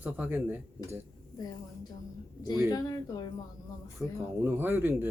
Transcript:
섭섭하겠네 이제. 네, 완전. 이제 일할 날도 얼마 안 남았어요. 그러니까 오늘 화요일인데.